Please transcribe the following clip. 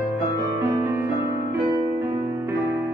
(no speech)